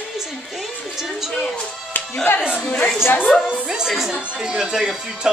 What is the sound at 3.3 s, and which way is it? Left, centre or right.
A woman's voice, centre.